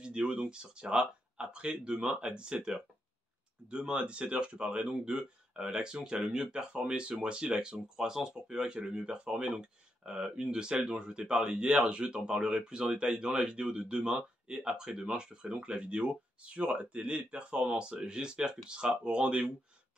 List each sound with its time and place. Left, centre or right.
0.0 s speech: right